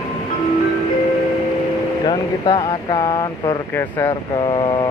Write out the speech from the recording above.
Dan kita akan bergeser ke